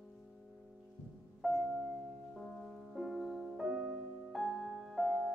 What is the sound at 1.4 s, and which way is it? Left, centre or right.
Music, centre.